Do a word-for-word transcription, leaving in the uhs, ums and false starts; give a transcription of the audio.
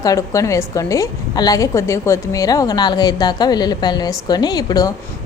కడుక్కొని వేసుకోండి. అలాగే కొద్దిగా కొత్తిమీర, ఒక నాలుగైదు దాకా వెల్లుల్లిపాయలు వేసుకొని ఇప్పుడు.